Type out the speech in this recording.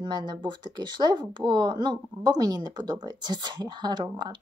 У мене був такий шлейф, бо мені не подобається цей аромат.